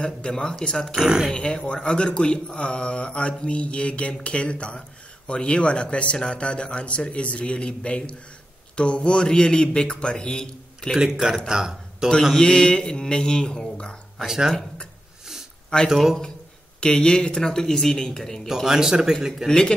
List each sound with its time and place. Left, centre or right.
0.0 s speech: left
0.9 s speech: centre
1.3 s speech: left
11.1 s speech: centre
12.4 s speech: left
14.2 s speech: centre
15.9 s speech: centre
16.8 s speech: left
18.5 s speech: centre